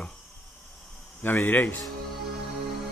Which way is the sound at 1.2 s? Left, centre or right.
Left.